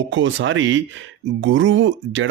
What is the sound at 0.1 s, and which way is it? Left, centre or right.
Speech, right.